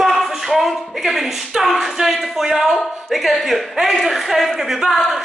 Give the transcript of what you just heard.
Bak verschoond. Ik heb in die stank gezeten voor jou. Ik heb je eten gegeven, ik heb je water.